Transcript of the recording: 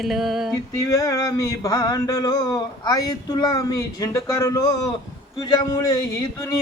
किती वेळा मी भांडलो आई, तुला मी झिंडकरलो, तुझ्यामुळे ही दुनिया.